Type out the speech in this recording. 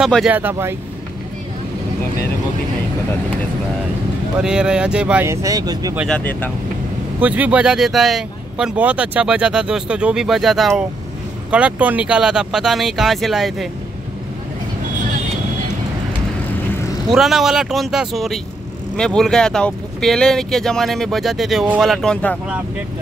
बजाया था भाई? तो मेरे को भी नहीं पता जिग्नेश भाई। और ये रहे अजय भाई। ऐसे ही कुछ भी बजा देता हूँ। कुछ भी बजा देता है, पर बहुत अच्छा बजा था दोस्तों। जो भी बजा था वो कड़क टोन निकाला था, पता नहीं कहाँ से लाए थे। पुराना वाला टोन था, सॉरी मैं भूल गया था, वो पहले के ज़माने में बजाते थे वो वाला टोन था। थोड़ा अपडेट।